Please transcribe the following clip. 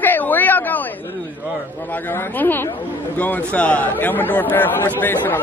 Okay, where y'all going? Literally are. Where am I going? Mm-hmm. I'm going to Elmendorf Air Force Base and I'm